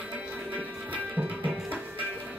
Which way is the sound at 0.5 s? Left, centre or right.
Right.